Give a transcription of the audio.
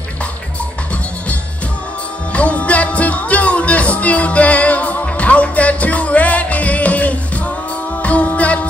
You've got to do this new dance now that you're ready. You've got